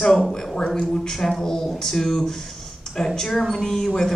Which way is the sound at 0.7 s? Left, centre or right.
Centre.